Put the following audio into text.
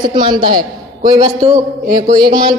मानता है। कोई वस्तु को एक मानता।